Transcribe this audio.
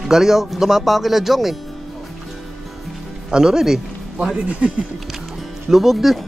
Galing ako, dumapa ako kila Jong eh. Ano rin eh. Lubog din.